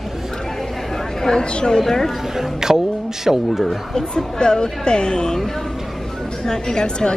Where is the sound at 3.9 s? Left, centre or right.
Left.